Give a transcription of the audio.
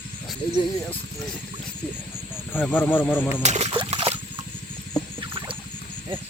এই যে, এই যে, আস্তে, আস্তে। হ্যাঁ, মারো, মারো, মারো, মারো, মারো।